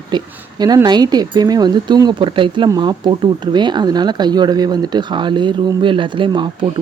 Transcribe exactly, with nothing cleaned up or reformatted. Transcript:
ஏன்னா நைட்டு எப்பயுமே வந்து தூங்க போகிற டயத்தில் மாப் போட்டு விட்ருவேன். அதனால கையோடவே வந்துட்டு ஹாலு, ரூம்பு எல்லாத்துலேயும் மாப் போட்டு.